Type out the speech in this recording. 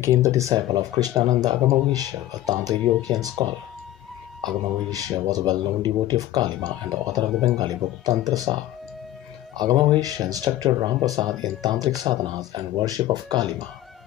Became the disciple of Krishnananda Agamavagisha, a Tantric yogi and scholar. Agamavagisha was a well-known devotee of Kali Ma and the author of the Bengali book Tantra Sar. Agamavagisha instructed Ram Prasad in Tantric sadhanas and worship of Kali Ma.